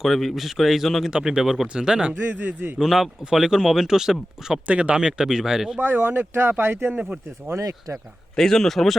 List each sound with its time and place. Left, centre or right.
0.0 s a man's voice: centre
1.1 s speech: centre
2.1 s a man's voice: right
2.7 s speech: centre
4.6 s speech: right; by 5.8 s centre
5.8 s speech: right
8.4 s speech: centre